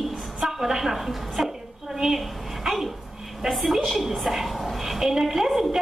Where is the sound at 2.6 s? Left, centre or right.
Centre.